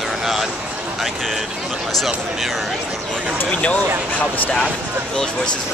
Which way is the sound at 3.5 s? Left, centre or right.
Left.